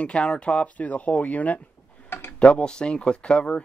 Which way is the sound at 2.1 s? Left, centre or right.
Left.